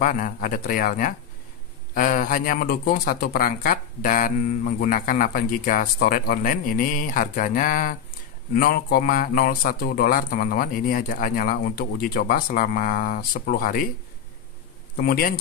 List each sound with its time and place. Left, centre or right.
0.0 s speech: left
15.0 s speech: left